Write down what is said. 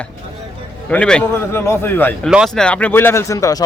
রনি ভাই। লস হই ভাই। লস না, আপনি বইলা ফেলছেন তো।